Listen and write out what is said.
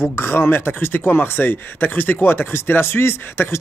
Vos grand-mères, t'as cru c'était quoi Marseille? T'as cru c'était quoi? T'as cru c'était la Suisse? T'as cru